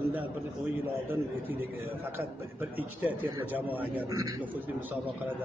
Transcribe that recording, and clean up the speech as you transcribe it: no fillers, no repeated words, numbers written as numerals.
Bundan bir 10 yil oldin, aytaylik, faqat bir ikkita terma jamoa agar nufuzli musobaqalarda.